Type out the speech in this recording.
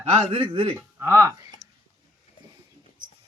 હા, જરીક જરીક. હા.